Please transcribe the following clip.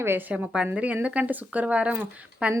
వేసాము పందిరి. ఎందుకంటే శుక్రవారం పందిరి.